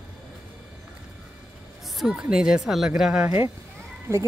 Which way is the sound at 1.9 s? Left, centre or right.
Centre.